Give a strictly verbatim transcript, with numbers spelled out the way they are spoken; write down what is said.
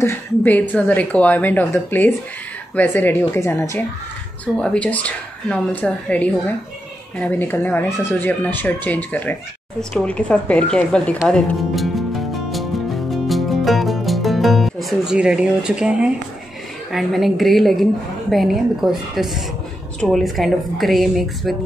Based on the requirement of the place वैसे ready होके जाना चाहिए। सो, अभी जस्ट नॉर्मल सा रेडी हो गए एंड अभी निकलने वाले हैं। ससुर जी अपना शर्ट चेंज कर रहे हैं। स्टोल के साथ पैर किया एक बार दिखा देते। ससुर जी रेडी हो चुके हैं एंड मैंने ग्रे लेगिन पहनी है because this stole is kind of grey mix with।